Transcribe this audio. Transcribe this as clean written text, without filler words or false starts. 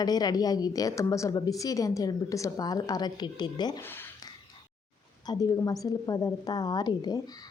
ಕಡೆ ರೆಡಿಯಾಗಿದೆ. ತುಂಬ ಸ್ವಲ್ಪ ಬಿಸಿ ಇದೆ ಅಂತ ಹೇಳಿಬಿಟ್ಟು ಸ್ವಲ್ಪ ಆರಕ್ಕಿಟ್ಟಿದ್ದೆ. ಅದು ಇವಾಗ ಮಸಾಲೆ ಪದಾರ್ಥ ಆರಿದೆ.